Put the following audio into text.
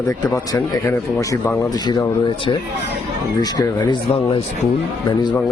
দেখতে পাচ্ছেন এখানে প্রবাসী বাংলাদেশিরাও রয়েছে, বিশেষ করে Venice Bangla school. Venice Bangla.